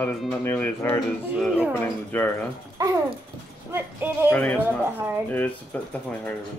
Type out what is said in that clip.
Not nearly as hard as opening the jar, huh? But it is a little bit hard. It's definitely harder.